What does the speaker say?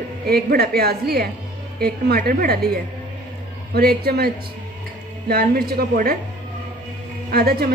एक बड़ा प्याज लिया है, एक टमाटर बड़ा लिया है और 1 चम्मच लाल मिर्च का पाउडर, आधा चम्मच।